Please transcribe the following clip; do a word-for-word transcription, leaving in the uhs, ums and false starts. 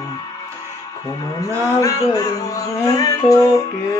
Come un albero al vento.